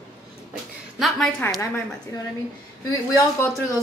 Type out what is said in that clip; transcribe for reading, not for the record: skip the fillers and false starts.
Like, not my time, not my month, you know what I mean? We all go through those.